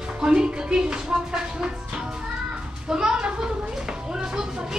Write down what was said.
Toma unas fotos ahí, unas fotos aquí.